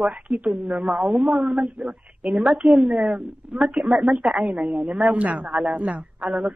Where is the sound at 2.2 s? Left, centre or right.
Centre.